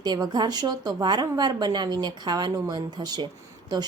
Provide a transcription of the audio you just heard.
તે વઘારશો તો વારંવાર બનાવીને ખાવાનું મન થશે. તો.